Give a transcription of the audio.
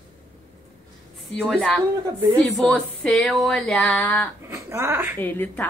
Se olhar, se você olhar, ele tá.